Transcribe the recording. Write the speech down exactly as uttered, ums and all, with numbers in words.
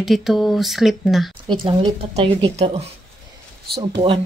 Ready to sleep na. Wait lang, lipat tayo dito. Oh. Sa upuan.